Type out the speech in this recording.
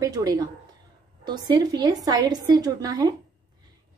पे जुड़ेगा। तो सिर्फ ये साइड से जुड़ना है।